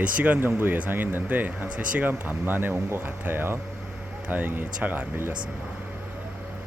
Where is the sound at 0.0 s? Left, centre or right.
Right.